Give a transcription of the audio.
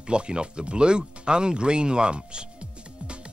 blocking off the blue and green lamps.